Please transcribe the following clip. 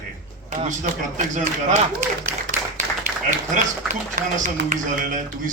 तुम्ही सुद्धा प्रत्येक जण करा, कारण खरंच खूप छान असा मूवी झालेला आहे. तुम्ही.